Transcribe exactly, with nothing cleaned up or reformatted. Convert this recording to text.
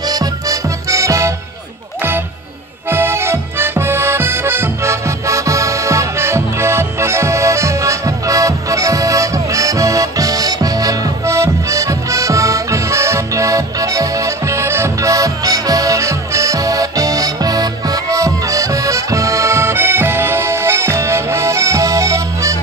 (no speech)